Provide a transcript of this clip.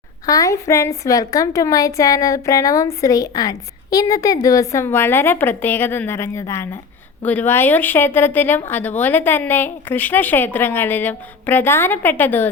Hi friends, welcome to my channel Pranavam Sree Arts. ഇന്നത്തെ ദിവസം വളരെ പ്രത്യേകത നിറഞ്ഞതാണ്. ഗുരുവായൂർ ക്ഷേത്രത്തിലും അതുപോലെ തന്നെ കൃഷ്ണ ക്ഷേത്രങ്ങളിലും പ്രധാനപ്പെട്ട